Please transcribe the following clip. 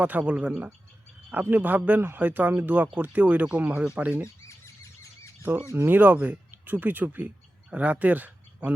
কথা বলবেন না। আপনি ভাববেন হয়তো আমি দোয়া করতে ওই রকমভাবে পারিনি। তো নীরবে চুপি চুপি রাতের।